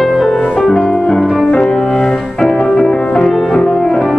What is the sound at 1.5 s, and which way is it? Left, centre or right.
Music, left.